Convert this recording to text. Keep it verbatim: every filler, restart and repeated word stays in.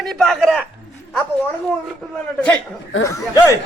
நீ பாக்குற, அப்ப உனக்கும் விருப்பம் தானே. சை. ஏய்.